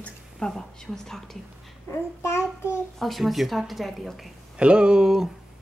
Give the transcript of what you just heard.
Baba, she wants to talk to you. Daddy. Oh, she wants to talk to Daddy. Okay. Hello.